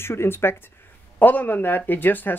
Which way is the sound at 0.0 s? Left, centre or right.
Left.